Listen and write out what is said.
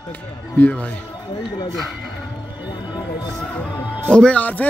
ये भाई। अबे यार।